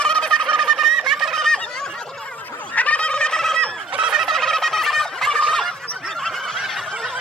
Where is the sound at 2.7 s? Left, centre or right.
Left.